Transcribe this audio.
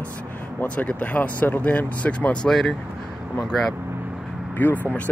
Once I get the house settled in, 6 months later, I'm gonna grab beautiful Mercedes.